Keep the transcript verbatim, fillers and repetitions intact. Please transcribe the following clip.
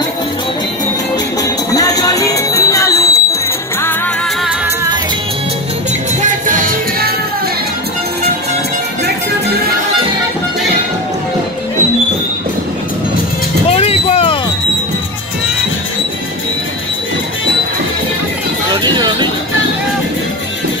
¡Boricua! Los niños, los niños.